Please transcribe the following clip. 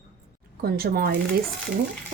కొంచెం ఆయిల్ వేసుకుని.